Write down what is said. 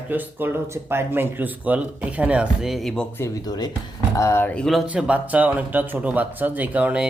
মাইক্রোস্কলটা হচ্ছে পাইড মাইক্রোস্কল, এখানে আছে এই বক্সের ভিতরে। আর এগুলো হচ্ছে বাচ্চা, অনেকটা ছোট বাচ্চা, যে কারণে।